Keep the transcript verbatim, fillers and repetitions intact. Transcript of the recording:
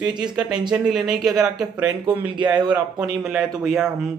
ये चीज़ का टेंशन नहीं लेना है कि अगर आपके फ्रेंड को मिल गया है और आपको नहीं मिला है तो भैया हम।